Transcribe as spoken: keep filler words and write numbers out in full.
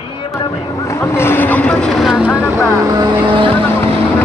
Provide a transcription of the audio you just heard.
そしてよんばんがカーナンバーじゅうななばん。